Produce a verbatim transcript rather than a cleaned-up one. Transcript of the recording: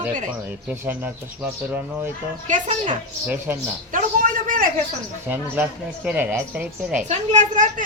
પહેરાય. પણ એ ફેશનના ચશ્મા પહેરવાનો હોય તો? ફેશનના? ફેશનના. તડકો હોય તો પહેરાય ફેશનના. સનગ્લાસ ને પહેરાય, રાત્રે પહેરાય. સનગ્લાસ રાતે.